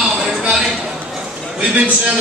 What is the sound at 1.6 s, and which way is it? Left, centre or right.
Speech, centre.